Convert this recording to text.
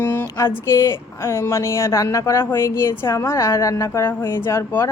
আজকে মানে রান্না করা হয়ে গিয়েছে আমার। আর রান্না করা হয়ে যাওয়ার পর।